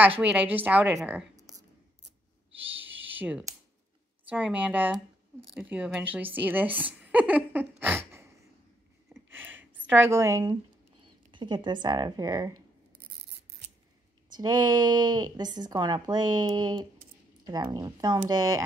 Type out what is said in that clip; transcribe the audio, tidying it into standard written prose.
Gosh, wait, I just outed her. Shoot. Sorry, Manda, if you eventually see this. Struggling to get this out of here. Today, this is going up late because I haven't even filmed it.